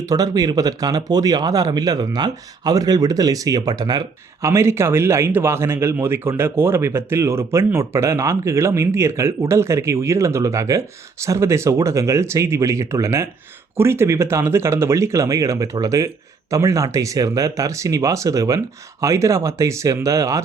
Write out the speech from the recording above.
தொடர்பு இருப்பதற்கான போதிய ஆதாரம் இல்லாததனால் அவர்கள் விடுதலை செய்யப்பட்டனர். அமெரிக்காவில் 5 வாகனங்கள் மோதிக்கொண்ட கோர விபத்தில் ஒரு பெண் உட்பட 4 இளம் இந்தியர்கள் உடல் கருகி உயிரிழந்துள்ளதாக சர்வதேச ஊடகங்கள் செய்தி வெளியிட்டுள்ளன. குறித்த விபத்தானது கடந்த வெள்ளிக்கிழமை இடம்பெற்றுள்ளது. தமிழ்நாட்டை சேர்ந்த தர்சினி வாசுதேவன், ஹைதராபாத்தை சேர்ந்த ஆர்.